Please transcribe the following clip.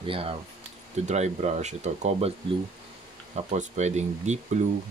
We have to dry brush. Ito, cobalt blue. Tapos, pwedeng deep blue.